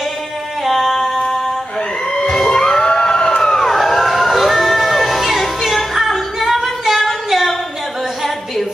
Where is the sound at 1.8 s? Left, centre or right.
Left.